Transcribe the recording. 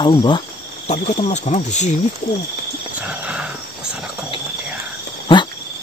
Tahu, Mbah. Tapi kata Mas Ganang di sini kok. Salah, salah krungu dia. Hah?